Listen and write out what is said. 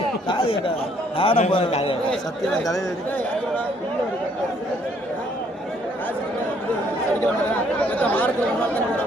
காது கேட்காது. நாடம் போற சத்தியம் தலைவர்.